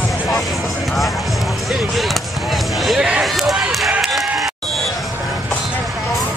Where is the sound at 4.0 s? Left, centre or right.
Centre.